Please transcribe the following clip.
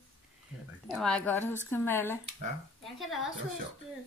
Det er meget godt husket, Malle. Ja. Jeg kan da også huske Det var sjovt. det.